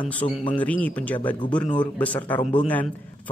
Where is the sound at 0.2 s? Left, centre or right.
Centre.